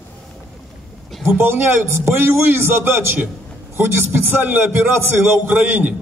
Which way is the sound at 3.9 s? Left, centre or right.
Right.